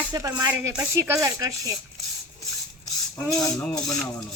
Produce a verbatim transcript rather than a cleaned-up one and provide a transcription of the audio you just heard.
Paper મારે છે, પછી કલર કરશે. પંખા નવો બનાવવાનો.